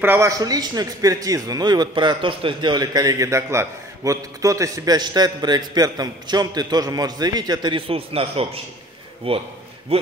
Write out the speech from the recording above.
Про вашу личную экспертизу, ну и вот про то, что сделали коллеги доклад. Вот кто-то себя считает, например, экспертом в чем-то, тоже может заявить, это ресурс наш общий. Вот.